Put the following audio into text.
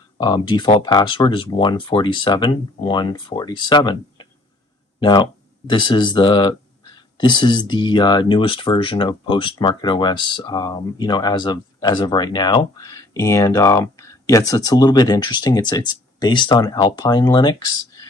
Default password is 147 147. Now, this is the newest version of postmarketOS, you know, as of right now, and yeah, it's a little bit interesting. It's based on Alpine Linux.